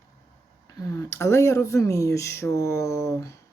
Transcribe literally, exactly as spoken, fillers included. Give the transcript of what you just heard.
М, Але я розумію, що.